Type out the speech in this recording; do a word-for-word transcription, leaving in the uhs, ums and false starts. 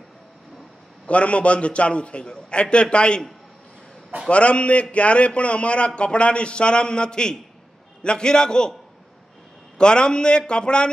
કર્મબંધ ચાલુ થઈ ગયો. At A time. કરમને ક્યારે પણ અમારા કપડાની શરમ નથી, લખી રાખો. કરમને કપડાની.